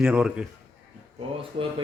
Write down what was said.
Engineer work? ഇപ്പോൾ square.